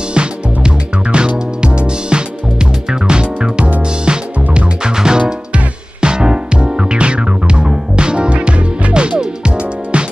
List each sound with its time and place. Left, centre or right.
0.1 s music: right